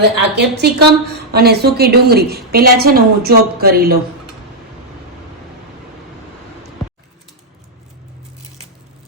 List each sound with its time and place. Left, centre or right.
0.2 s a woman's voice: right